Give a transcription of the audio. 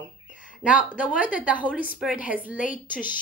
Now, the word that the Holy Spirit has laid to